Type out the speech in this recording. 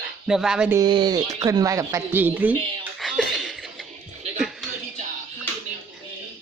เดี๋ยวพาไปดูคนมากับปาจีนสิ แนวนะครับเพื่อที่จะให้แนวตรงนี้